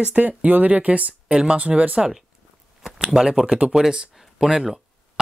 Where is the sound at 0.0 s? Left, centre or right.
Right.